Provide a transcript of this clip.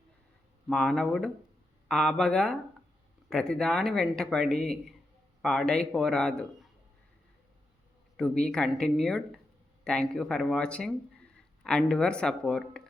మానవుడు ఆబగా ప్రతిదాని వెంటపడి పాడైపోరాదు. To be continued. Thank you for watching and your support.